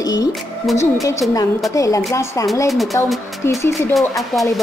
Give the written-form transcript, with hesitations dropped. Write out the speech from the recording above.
Ý, muốn dùng kem chống nắng có thể làm da sáng lên một tông thì Shiseido Aqua.